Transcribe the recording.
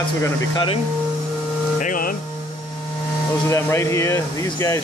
We're going to be cutting. Hang on. Those are them right here. These guys.